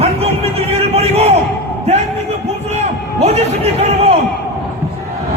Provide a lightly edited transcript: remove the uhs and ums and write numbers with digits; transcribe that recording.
반공민주주의를 버리고 대한민국 보수가 어디 있습니까, 여러분?